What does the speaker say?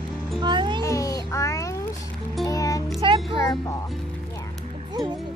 Orange, and purple. Yeah.